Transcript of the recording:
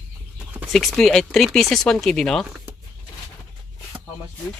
6 ay 3 pieces 1 KD, no? How much this?